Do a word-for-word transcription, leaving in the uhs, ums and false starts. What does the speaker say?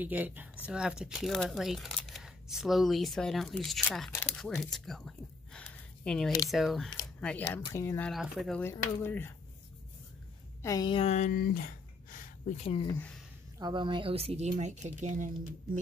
Get, so I have to peel it like slowly so I don't lose track of where it's going. Anyway, so right, yeah, I'm cleaning that off with a lint roller. And we can, although my O C D might kick in and